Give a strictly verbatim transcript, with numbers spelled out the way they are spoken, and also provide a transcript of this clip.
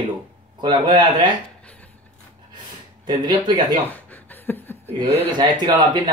Con la rueda de atrás, tendría explicación. Y digo yo que se ha estirado la pierna.